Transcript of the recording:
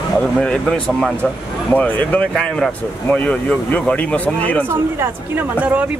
हजुर, मेरो एकदमै सम्मान छ, म एकदमै कायम राख्छु। म यो घडी म सम्झिरहन्छु। सम्झिरहेको छु, किन भन्दा रवि।